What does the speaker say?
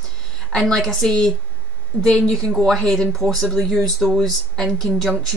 And like I say, then you can go ahead and possibly use those in conjunction.